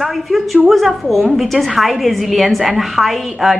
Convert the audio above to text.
Now if you choose a foam which is high resilience and high